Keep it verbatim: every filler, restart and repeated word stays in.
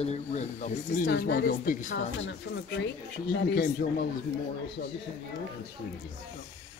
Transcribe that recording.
Really, really lovely. Lina's one of your biggest fans. Parthenon from a Greek. She even came to your mother's memorial service in New York. That's sweet of you.